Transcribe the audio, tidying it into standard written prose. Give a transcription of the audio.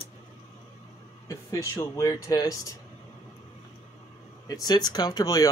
Official wear test. It sits comfortably